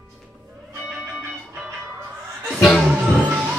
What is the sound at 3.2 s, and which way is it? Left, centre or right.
Music, right.